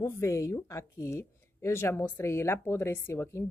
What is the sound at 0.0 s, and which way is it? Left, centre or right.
Speech, left.